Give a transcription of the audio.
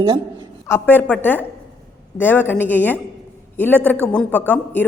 அப்பேற்பட்ட தேவகன்னிகையை இல்லத்திற்கு முன்பக்கம் இரு.